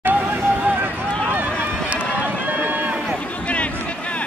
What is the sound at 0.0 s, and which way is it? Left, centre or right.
Vehicle, right.